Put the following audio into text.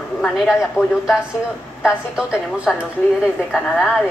Manera de apoyo tácito tenemos a los líderes de Canadá, de